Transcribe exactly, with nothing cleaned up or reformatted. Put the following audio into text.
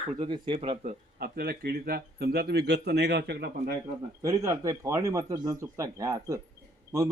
पुढचं ते सेफ राहतं आपल्याला केळीचा. समजा तुम्ही गस्त नाही घालू शकता पंधरा एकरात तरी चालतंय, फवारणी मात्र न चुकता घ्याच. मग.